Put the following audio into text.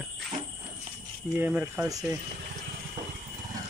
ये मेरे ख्याल से।